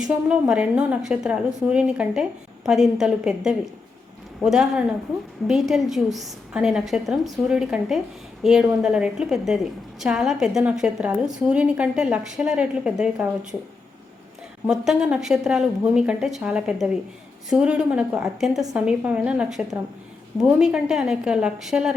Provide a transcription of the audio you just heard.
విశ్వంలో మరెన్నో నక్షత్రాలు సూర్యుని కంటే పదింతలు పెద్దవి. ఉదాహరణకు బీటెల్జ్యూస్ అనే నక్షత్రం సూర్యుడి కంటే 700 రెట్లు పెద్దది. చాలా పెద్ద నక్షత్రాలు సూర్యుని కంటే లక్షల రెట్లు పెద్దవి కావచ్చు. మొత్తంగా నక్షత్రాలు భూమి కంటే చాలా పెద్దవి. సూర్యుడు మనకు అత్యంత సమీపమైన నక్షత్రం. భూమి కంటే అనేక లక్షల.